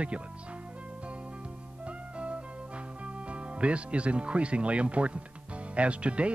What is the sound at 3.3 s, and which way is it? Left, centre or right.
Speech, right.